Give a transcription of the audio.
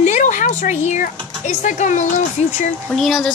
Little house right here. It's like a little future. Well, you know, there's.